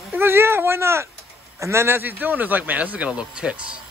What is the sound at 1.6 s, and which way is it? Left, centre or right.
Speech, right.